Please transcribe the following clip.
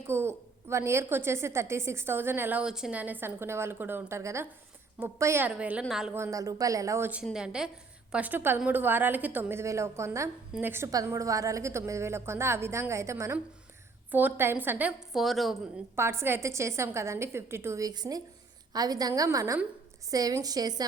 మీకు 1 ఇయర్కి వచ్చేసి 36,000 ఎలా వచ్చింది అనేసి అనుకునే వాళ్ళు కూడా ఉంటారు కదా. 36,400 రూపాయలు ఎలా వచ్చింది అంటే ఫస్ట్ 13 వారాలకి 9,100, నెక్స్ట్ 13 వారాలకి 9,100, ఆ విధంగా అయితే మనం 4 టైమ్స్ అంటే 4 పార్ట్స్గా అయితే చేసాం కదండి 52 వీక్స్ని. ఆ విధంగా మనం సేవింగ్స్ చేసాం.